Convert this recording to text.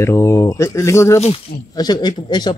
Pero Eh, lingaw sila po. Ay, sa.